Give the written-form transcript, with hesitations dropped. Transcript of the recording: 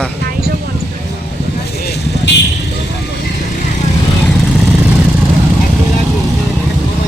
লাইটও বন্ধ।